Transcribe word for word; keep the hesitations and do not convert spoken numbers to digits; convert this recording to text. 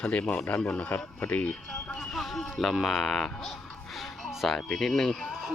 ทะเลหมอกด้านบนนะครับ พอดี เรามา สายไปนิดนึง